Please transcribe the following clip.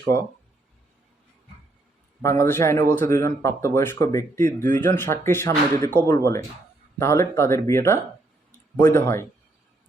বাংলাদেশে আইনও বলছে দুইজন প্রাপ্তবয়স্ক ব্যক্তি দুইজন সাক্ষীর সামনে যদি কবুল বলে তাহলে তাদের বিয়েটা বৈধ হয়।